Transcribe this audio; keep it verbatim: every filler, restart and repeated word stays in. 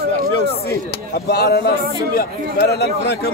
مية وستين حبه اناناس ستمية. لا لا الفرانكه.